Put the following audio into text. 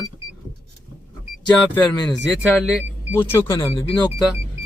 Cevap vermeniz yeterli. Bu çok önemli bir nokta.